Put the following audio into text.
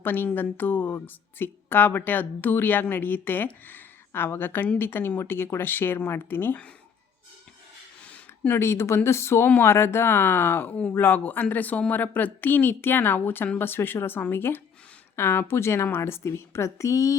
Opening ಅಂತೂ ಸಿಕ್ಕಾಬಟ್ಟೆ ಅದ್ಧೂರಿಯಾಗಿ ನಡೆಯುತ್ತೆ. ಆವಾಗ ಖಂಡಿತ ನಿಮ್ಮೊಟ್ಟಿಗೆ ಕೂಡ ಶೇರ್ ಮಾಡ್ತೀನಿ. ನೋಡಿ, ಇದು ಬಂದು ಸೋಮವಾರದ ವ್ಲಾಗು. ಅಂದರೆ ಸೋಮವಾರ ಪ್ರತಿನಿತ್ಯ ನಾವು ಚನ್ನಬಸವೇಶ್ವರ ಸ್ವಾಮಿಗೆ ಪೂಜೆನ ಮಾಡಿಸ್ತೀವಿ. ಪ್ರತಿ.